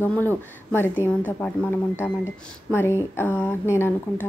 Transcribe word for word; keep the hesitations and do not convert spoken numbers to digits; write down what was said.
యుగములు మరి దేవునితో పాటు మనం ఉంటామండి. మరి నేను అనుకుంటాను.